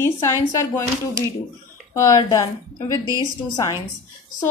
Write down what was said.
These signs are going to be done with these two signs. So.